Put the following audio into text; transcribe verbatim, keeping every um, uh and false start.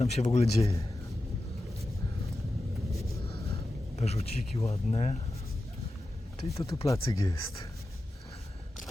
Tam się w ogóle dzieje. Peugeotiki ładne. Czyli to tu placyk jest.